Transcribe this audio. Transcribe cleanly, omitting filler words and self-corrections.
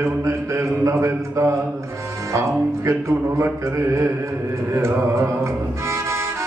Una eterna verdad, aunque tú no la creas.